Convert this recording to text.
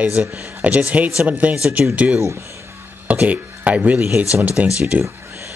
I just hate some of the things that you do. Okay, I really hate some of the things you do.